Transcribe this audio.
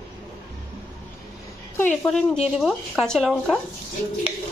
তো এরপরে আমি দিয়ে দেবো কাঁচা লঙ্কা।